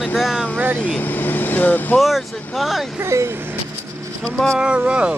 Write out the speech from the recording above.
The ground ready to pour some concrete tomorrow.